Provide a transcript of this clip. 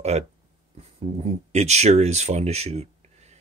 But it sure is fun to shoot.